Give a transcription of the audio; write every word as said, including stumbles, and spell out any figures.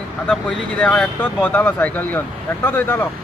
आतां पयलीं कितें, हांव एकटोच भोंवतालो सायकल घेवन, एकटोच वयतालो.